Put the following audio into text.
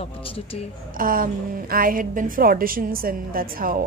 Opportunity? I had been for auditions and that's how.